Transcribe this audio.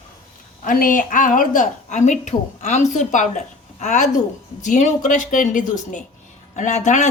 અને આ હળદર, આ મીઠું, આમસૂર પાવડર, આ આદું ઝીણું ક્રશ કરીને લીધું છે મેં, અને આ ધાણા.